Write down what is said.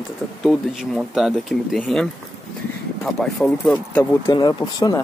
Tá toda desmontada aqui no terreno. O rapaz falou que tá voltando ela pra funcionar.